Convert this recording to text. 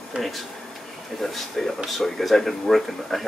Thanks. I gotta stay up. I'm sorry, guys. I've been working. I